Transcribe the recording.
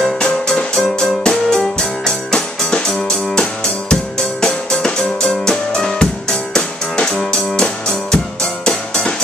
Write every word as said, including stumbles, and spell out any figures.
(no speech)